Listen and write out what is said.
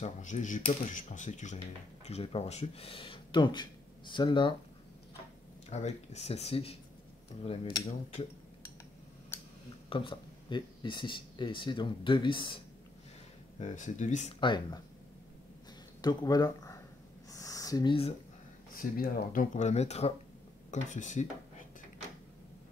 Arrangé. J'ai peur parce que je pensais que je l'avais pas reçu. Donc, celle-là, avec celle-ci, vous la mettez donc comme ça. Et ici, donc deux vis, c'est deux vis AM. Donc voilà, c'est mise, c'est bien. Alors donc on va la mettre comme ceci.